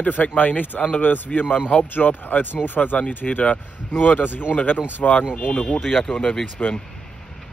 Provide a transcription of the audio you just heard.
Endeffekt mache ich nichts anderes wie in meinem Hauptjob als Notfallsanitäter, nur dass ich ohne Rettungswagen und ohne rote Jacke unterwegs bin.